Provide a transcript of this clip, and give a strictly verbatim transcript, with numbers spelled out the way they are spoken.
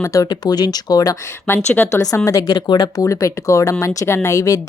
తోటి పూజించుకోవడం, మంచిగా తులసమ్మ దగ్గర కూడా పూలు పెట్టుకోవడం, మంచిగా నైవేద్యం.